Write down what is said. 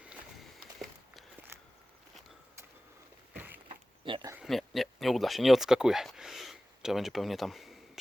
Nie, nie, nie, nie uda się, nie odskakuje. Trzeba będzie pewnie tam.